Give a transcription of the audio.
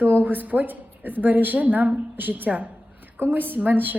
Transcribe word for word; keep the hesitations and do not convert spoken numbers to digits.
То Господь збереже нам життя. Комусь менше.